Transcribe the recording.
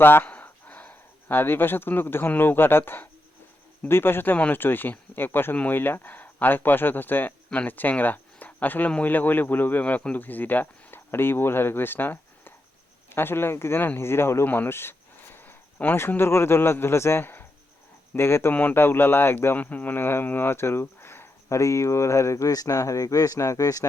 আর এই পাশে কিন্তু দেখুন নৌকাটাত দুই পাশতে মানুষ চড়ছে, এক পাশত মহিলা আরেক পাশত হচ্ছে মানে চেংরা। আসলে মহিলা কইলে ভুল হবে, আমরা কিন্তু হিজিরা। হরি বল হরে কৃষ্ণা। আসলে কি জানেন, হিজিরা হলেও মানুষ অনেক সুন্দর করে দোলনা ঝুলেছে, দেখে তো মনটা উলালা একদম, মনে হয় মুয়া চরু। হরি বল হরে কৃষ্ণা হরে কৃষ্ণা কৃষ্ণা।